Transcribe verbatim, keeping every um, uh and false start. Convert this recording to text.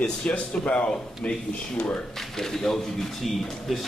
It's just about making sure that the L G B T history.